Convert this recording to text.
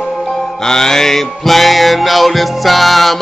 I ain't playing no this time.